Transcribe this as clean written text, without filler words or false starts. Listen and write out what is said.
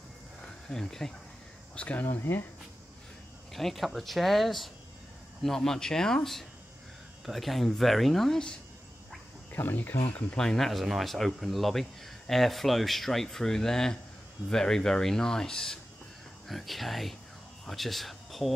Okay, what's going on here? Okay, a couple of chairs, not much else, but again, very nice. Come on, you can't complain. That is a nice open lobby. Airflow straight through there. Very, very nice. Okay, I'll just pause.